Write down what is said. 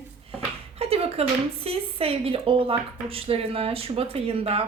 Hadi bakalım siz sevgili Oğlak burçlarını Şubat ayında